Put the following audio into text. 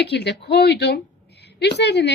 Şekilde koydum. Üzerine